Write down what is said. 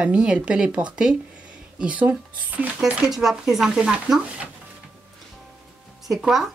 Famille, elle peut les porter. Ils sont super. Qu'est-ce que tu vas présenter maintenant? C'est quoi?